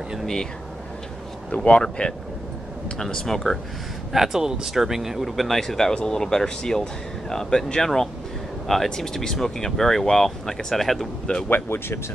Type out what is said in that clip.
In the water pit on the smoker. That's a little disturbing. It would have been nice if that was a little better sealed. But in general, it seems to be smoking up very well. Like I said, I had the wet wood chips.